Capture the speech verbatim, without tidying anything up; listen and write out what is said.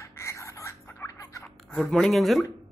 Good morning, Angel.